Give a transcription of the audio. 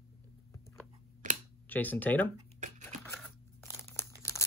Jayson Tatum.